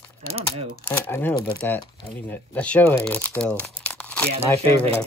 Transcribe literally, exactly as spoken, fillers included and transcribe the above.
I don't know. I, I know, but that, I mean, the Shohei is still yeah, my favorite.